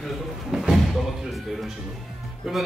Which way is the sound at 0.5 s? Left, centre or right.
Centre.